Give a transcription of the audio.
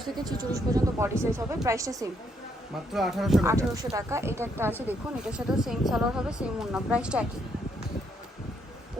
থেকে 46 পর্যন্ত body size হবে। প্রাইসটা সেম। মাত্র 1800 টাকা। 1800 টাকা। এটা একটা আছে দেখুন, এটার সাথেও সেম সালোয়ার হবে, সেম ওড়না, প্রাইসটা একই।